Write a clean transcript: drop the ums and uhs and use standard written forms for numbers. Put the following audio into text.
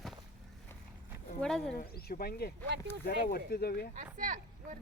वडा जरा. शुभांगे, जरा वरती जाऊया. असं.